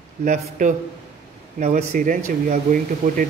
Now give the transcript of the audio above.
left in our syringe. We are going to put it.